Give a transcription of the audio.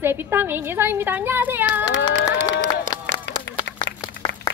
비타민 예서입니다. 안녕하세요.